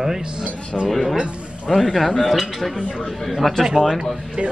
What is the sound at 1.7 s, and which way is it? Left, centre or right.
Speech, centre.